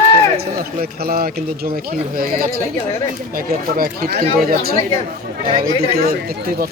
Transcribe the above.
পাচ্ছেন আসলে খেলা কিন্তু জমে ক্ষীর হয়ে গেছে, একের পর এক হিট কিন্তু হয়ে যাচ্ছে। আর এদিকে দেখতেই পাচ্ছেন।